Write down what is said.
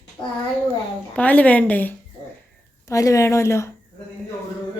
പാല് വേണ്ട. പാല് വേണ്ടേ? പാല് വേണമല്ലോ.